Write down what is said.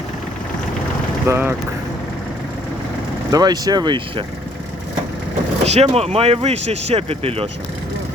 Так. Давай ще вище. Ще має вище ще піти, Льоша.